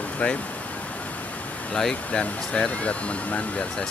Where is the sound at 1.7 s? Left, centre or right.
Centre.